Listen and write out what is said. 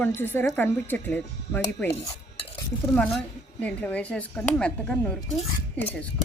చూసారా, కనిపించట్లేదు, మగ్గిపోయింది. ఇప్పుడు మనం దీంట్లో వేసేసుకొని మెత్తగా నూరుకు తీసేసుకో.